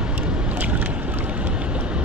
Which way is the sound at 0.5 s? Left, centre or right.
Right.